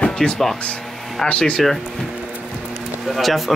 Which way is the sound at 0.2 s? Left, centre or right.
Centre.